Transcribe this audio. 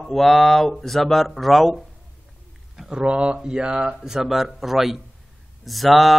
Wow zabar raw, ra ya zabar rai, za.